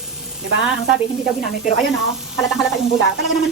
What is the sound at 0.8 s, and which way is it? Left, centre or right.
Speech, centre.